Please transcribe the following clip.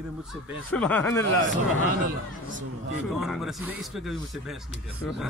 मुझसे बहस। सुभान अल्लाह, सुभान अल्लाह। कि कौन उम्र रसीद है, इस पे कभी मुझसे बहस नहीं करता।